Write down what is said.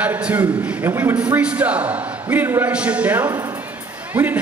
Attitude. And we would freestyle. We didn't write shit down. We didn't.